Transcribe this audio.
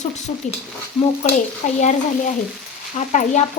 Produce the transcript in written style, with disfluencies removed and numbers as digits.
सुटसुटीत मोकळे तयार झाले आहेत. आता या.